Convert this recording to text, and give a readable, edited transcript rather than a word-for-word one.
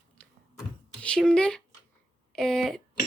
Şimdi.